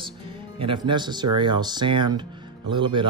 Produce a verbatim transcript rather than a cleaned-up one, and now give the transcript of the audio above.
And if necessary, I'll sand a little bit.